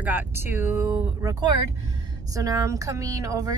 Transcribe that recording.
Forgot to record, so now I'm coming over